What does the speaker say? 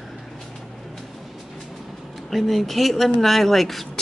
And then Caitlin and I, like